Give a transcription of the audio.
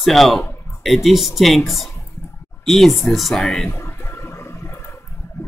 So, this tank is the siren.